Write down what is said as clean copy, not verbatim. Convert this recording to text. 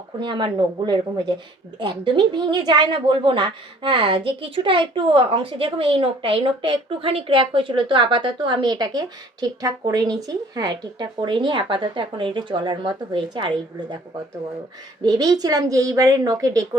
তখনই আমার নখগুলো এরকম হয়ে যায়। একদমই ভেঙে যায় না বলবো না, হ্যাঁ, যে কিছুটা একটু অংশে, যেরকম এই নখটা একটুখানি ক্র্যাক হয়েছিলো, তো আপাতত আমি এটাকে ঠিকঠাক করে নিয়েছি। হ্যাঁ, ঠিকঠাক করে নিয়ে আপাতত এখন এটা চলার মতো হয়েছে। আর এইগুলো দেখো কত বড়, ভেবেইছিলাম যে এইবারের নখে।